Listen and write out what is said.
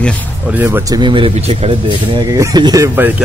और ये बच्चे भी मेरे पीछे खड़े देख रहे हैं कि ये भाई क्या।